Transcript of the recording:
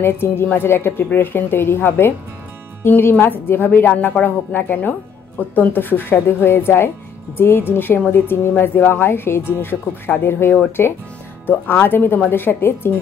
চিংড়ি মাছের একটা প্রিপারেশন তৈরি হবে। চিংড়ি মাছ যেভাবেই রান্না করা হোক না কেন অত্যন্ত সুস্বাদু হয়ে যায়। যে জিনিসের মধ্যে চিংড়ি মাছ দেওয়া হয় সেই জিনিসও খুব স্বাদের হয়ে ওঠে। তো আজ আমি তোমাদের সাথে চিংড়ি